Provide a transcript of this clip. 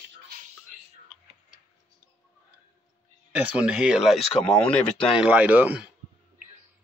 That's when the headlights come on, everything light up.